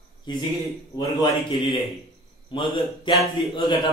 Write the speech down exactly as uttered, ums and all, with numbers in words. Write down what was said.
ही जी वर्गवारी केलेली आहे, मग त्यातली अ गटा.